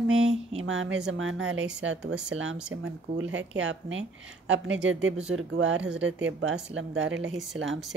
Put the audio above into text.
में इमाम ज़माना अलैहिस्सलाम से मनकूल है कि आपने अपने जद्द बुज़ुर्गवार हज़रत अब्बास अलमदार अलैहिस्सलाम से।